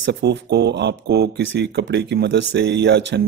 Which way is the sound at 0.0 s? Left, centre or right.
Right.